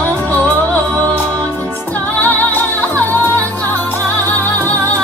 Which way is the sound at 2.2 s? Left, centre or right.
Left.